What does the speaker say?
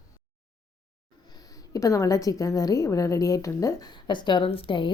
ഇപ്പം നമ്മളുടെ ചിക്കൻ കറി ഇവിടെ റെഡി ആയിട്ടുണ്ട്. Restaurant style.